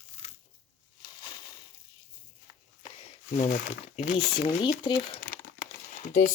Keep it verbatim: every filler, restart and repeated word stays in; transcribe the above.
У мене тут вісім літрів десь.